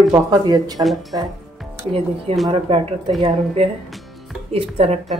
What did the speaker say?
बहुत ही अच्छा लगता है। ये देखिए हमारा बैटर तैयार हो गया है। इस तरह कर।